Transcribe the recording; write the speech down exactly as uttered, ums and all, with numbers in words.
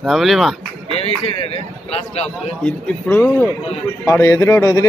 రమలీమా ఇప్పుడు వాడు ఎదురోడు వదిలి.